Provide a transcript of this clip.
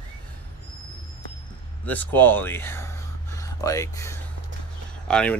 This quality, like, I don't even